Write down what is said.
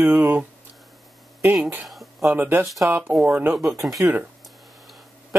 To ink on a desktop or notebook computer.